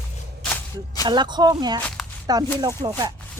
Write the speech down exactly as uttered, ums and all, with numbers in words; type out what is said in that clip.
อันละโคกเนี้ย ตอนที่รกๆอ่ะ